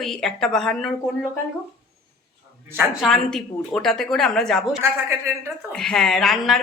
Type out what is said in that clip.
ওই 1:52-র কোন লোকাল গো? শান্তিপুর, ওটাতে করে আমরা যাবো। থাকে ট্রেনটা তো। হ্যাঁ, রান্নার।